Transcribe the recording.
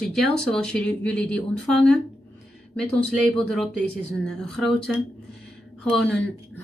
Gel zoals jullie die ontvangen. Met ons label erop. Deze is een grote. Gewoon een.